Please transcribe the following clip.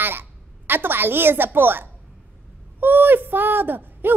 Atualiza, pô! Oi, fada, eu